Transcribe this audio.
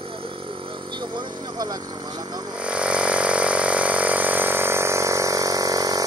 Δύο φορές την έχω αλλάξει, μαλάκα.